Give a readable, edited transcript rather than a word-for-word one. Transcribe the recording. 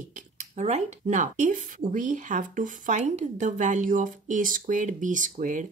Alright, now if we have to find the value of a squared b squared,